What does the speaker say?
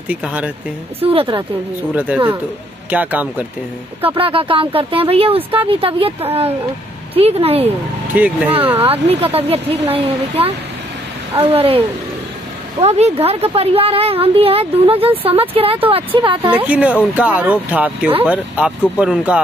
कहाँ रहते हैं? सूरत रहते हैं भैया। सूरत रहते हैं। तो क्या काम करते हैं? कपड़ा का काम करते हैं भैया। उसका भी तबीयत ठीक नहीं है। ठीक नहीं है। हाँ, आदमी का तबीयत ठीक नहीं है भैया। और अरे वो भी घर का परिवार है, हम भी हैं, दोनों जन समझ के रहे तो अच्छी बात है। लेकिन उनका आरोप था आपके ऊपर उनका।